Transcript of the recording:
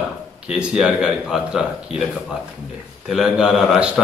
కేసీఆర్ గారి పాత్ర కీలక పాత్ర ఉండే. తెలంగాణ రాష్ట్ర.